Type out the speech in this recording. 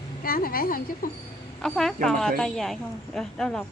Cá này bé hơn chút không? Ốc hát toàn là tay dài không. Rồi, đâu lọc.